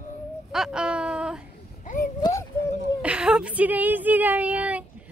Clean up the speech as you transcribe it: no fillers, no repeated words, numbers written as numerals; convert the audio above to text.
Uh-oh. Oopsie daisy, Darian.